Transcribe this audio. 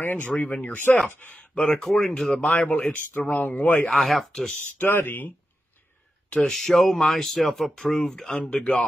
Friends or even yourself. But according to the Bible, it's the wrong way. I have to study to show myself approved unto God.